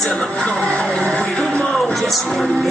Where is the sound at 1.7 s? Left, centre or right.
Centre.